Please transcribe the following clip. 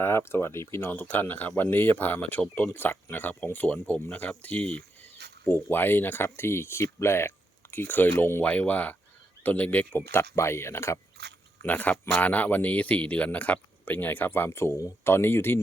ครับสวัสดีพี่น้องทุกท่านนะครับ วันนี้จะพามาชมต้นสักนะครับของสวนผมนะครับที่ ปลูกไว้นะครับที่คลิปแรกที่เคยลงไว้ว่าต้นเล็กๆ ผมตัดใบนะครับ มาณวันนี้ 4 เดือนนะครับ เป็นไงครับความสูงตอนนี้อยู่ที่